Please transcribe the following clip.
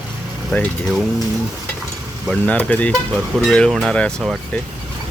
आता हे घेऊन बनणार कधी, भरपूर वेळ होणार आहे असं वाटते.